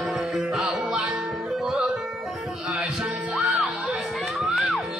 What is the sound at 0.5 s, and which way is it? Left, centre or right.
Music, centre.